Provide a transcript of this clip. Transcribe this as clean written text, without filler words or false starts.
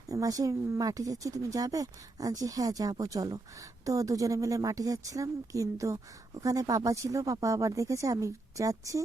মাসি মাঠে যাচ্ছি, তুমি যাবে? আনছি হ্যাঁ যাবো চলো। তো দুজনে মিলে মাঠে যাচ্ছিলাম, কিন্তু ওখানে পাপা ছিল, পাপা আবার দেখেছে আমি যাচ্ছি।